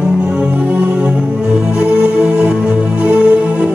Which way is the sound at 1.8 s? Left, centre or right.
Centre.